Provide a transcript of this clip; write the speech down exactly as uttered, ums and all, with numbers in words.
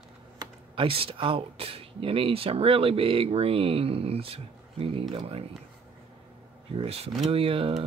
Iced Out. You need some really big rings. We need them, I mean. Here is Familia.